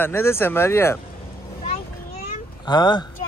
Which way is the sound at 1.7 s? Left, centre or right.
Centre.